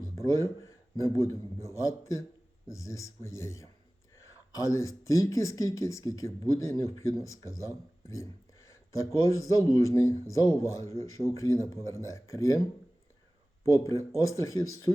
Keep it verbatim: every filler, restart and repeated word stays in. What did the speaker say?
Зброю, ми будемо вбивати зі своєї. Але стільки, скільки, скільки буде необхідно, сказав він. Також Залужний зауважив, що Україна поверне Крим, попри острахи.